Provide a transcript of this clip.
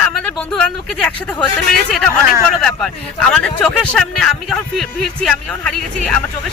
আমাদের বন্ধু বান্ধবকে যে একসাথে হতে পেরেছি এটা অনেক বড় ব্যাপার। আমাদের চোখের সামনে আমি যখন ফিরছি, আমি যখন হারিয়ে গেছি, আমার চোখের।